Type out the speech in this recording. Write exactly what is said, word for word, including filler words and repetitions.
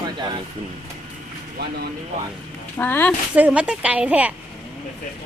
ตอนนี้ขึ้น วานอนนิวาส มาซื้อมาแต่ไก่แท้